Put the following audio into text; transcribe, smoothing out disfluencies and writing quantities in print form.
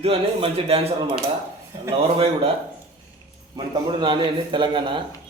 ఇది అని మంచి డాన్సర్ అనమాట, లవర్ బాయ్ కూడా. మన తమ్ముడు నాని అని తెలంగాణ.